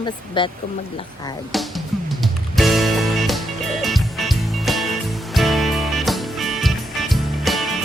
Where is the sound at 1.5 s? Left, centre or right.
Centre.